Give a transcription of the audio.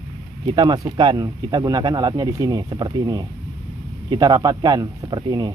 Kita masukkan, kita gunakan alatnya di sini seperti ini. Kita rapatkan seperti ini.